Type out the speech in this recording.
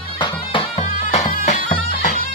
(no speech)